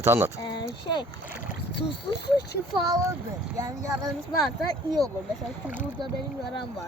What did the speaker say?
Anlat. Tuzlu su şifalıdır. Yani yaranız varsa iyi olur. Mesela şu burada benim yaram var.